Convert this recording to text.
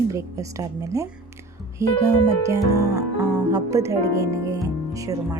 Breakfast ಆದಮೇಲೆ ಈಗ ಮಧ್ಯಾಹ್ನ ಹಬ್ಬದ ಅಡುಗೆಗೆ ಶುರು.